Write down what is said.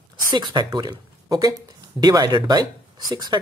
6 factorial, okay, divided by 6 factorial.